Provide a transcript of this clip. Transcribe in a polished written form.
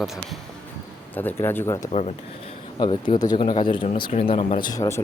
কথা, তাদেরকে রাজি করাতে পারবেন। আর ব্যক্তিগত যে কোনো কাজের জন্য স্ক্রিনে দেওয়া নাম্বার আছে, সরাসরি।